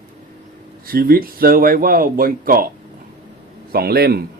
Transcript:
ชีวิต Survival บนเกาะ สองเล่ม